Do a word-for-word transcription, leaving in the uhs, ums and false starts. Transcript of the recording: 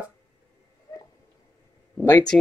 nineteen.